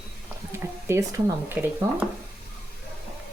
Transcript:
டேஸ்ட்டும் நமக்கு கிடைக்கும்.